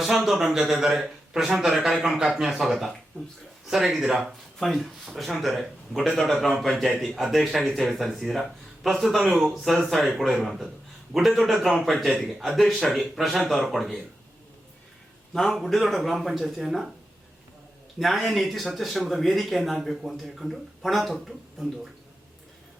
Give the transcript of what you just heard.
ಪ್ರಶಾಂತ್ ಅವರು ನಮ್ಮ ಜೊತೆ ಇದ್ದಾರೆ. ಪ್ರಶಾಂತ್ ಅವರೇ, ಕಾರ್ಯಕ್ರಮಕ್ಕೆ ಆತ್ಮೀಯ ಸ್ವಾಗತ. ನಮಸ್ಕಾರ. ಸರ್, ಹೇಗಿದ್ದೀರಾ? ಫೈನ್. ಪ್ರಶಾಂತ್ ಅವರೇ, ಗುಡ್ಡೆತೋಟ ಗ್ರಾಮ ಪಂಚಾಯತಿ ಅಧ್ಯಕ್ಷರಾಗಿ ಸೇವೆ ಸಲ್ಲಿಸಿದ್ದೀರಾ. ಪ್ರಸ್ತುತ ನೀವು ಸದಸ್ಯರಾಗಿ ಕೂಡ ಇರುವಂಥದ್ದು. ಗುಡ್ಡೆತೋಟ ಗ್ರಾಮ ಪಂಚಾಯತಿಗೆ ಅಧ್ಯಕ್ಷರಾಗಿ ಪ್ರಶಾಂತ್ ಅವರ ಕೊಡುಗೆ ಏನು? ನಾವು ಗುಡ್ಡೆತೋಟ ಗ್ರಾಮ ಪಂಚಾಯತಿಯನ್ನು ನ್ಯಾಯ, ನೀತಿ, ಸತ್ಯಶ್ರಮದ ವೇದಿಕೆಯನ್ನಾಗಬೇಕು ಅಂತ ಹೇಳ್ಕೊಂಡು ಪಣ ತೊಟ್ಟು ಬಂದವರು.